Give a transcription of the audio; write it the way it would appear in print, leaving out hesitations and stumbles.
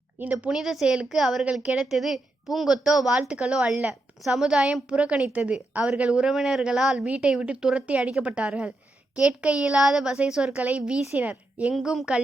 இந்த புனித செயலுக்கு அவர்களுக்கு கிடைத்தது பூங்கொத்தோ வாழ்த்துக்களோ அல்ல. சமுதாயம் புறக்கணித்தது. அவர்கள் உறவினர்களால் வீட்டை விட்டு துரத்தி அடிக்கப்பட்டார்கள். கேட்க இயலாத வசை சொற்களை வீசினர். எங்கும்.